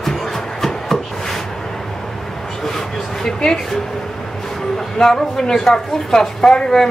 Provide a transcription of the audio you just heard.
Теперь нарубленную капусту ошпариваем.